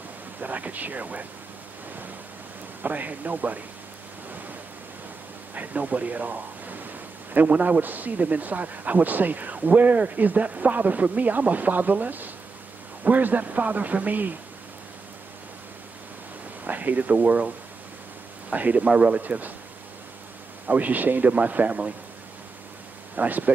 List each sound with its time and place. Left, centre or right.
0.4 s a man's voice: right
2.8 s a man's voice: right
5.5 s a man's voice: right
16.6 s speech: right
18.5 s a man's voice: right
20.6 s a man's voice: right
23.1 s a man's voice: right